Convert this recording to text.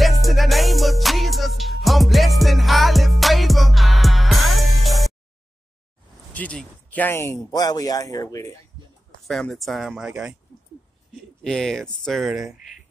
Blessed in the name of Jesus. I'm blessed and highly favored. GG gang, boy, we out here with it. Family time, my guy. Yeah, sir.